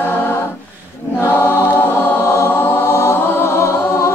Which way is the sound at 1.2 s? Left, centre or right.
Left.